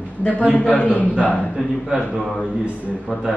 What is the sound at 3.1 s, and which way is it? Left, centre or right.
Speech, right.